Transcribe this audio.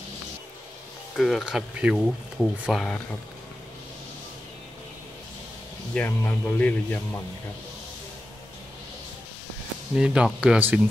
เกลือขัดผิวภูฟ้าครับ แยมมัลเบอรี่หรือแยมหม่อนครับ นี่ดอกเกลือสิน